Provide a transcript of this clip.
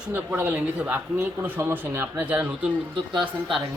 সুন্দর প্রোডাক্ট নিতে হবে, আপনি কোনো সমস্যা নেই। আপনারা যারা নতুন উদ্যোক্তা আছেন তারা।